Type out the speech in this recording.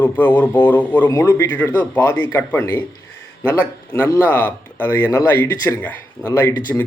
ஒரு ஒரு ஒரு முழு பீட்ரூட் எடுத்து பாதி கட் பண்ணி நல்லா நல்லா அதை நல்லா இடிச்சிருங்க. நல்லா இடித்து.